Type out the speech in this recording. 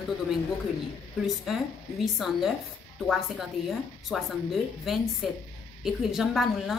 Domingo ke l ye. +1 809 351 62 27. Ekri l jan m ba nou l lan.